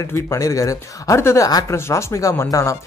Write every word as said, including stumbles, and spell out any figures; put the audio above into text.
Tweet பண்ணியிருக்காரு. அடுத்தது actress Rashmika Mandhana.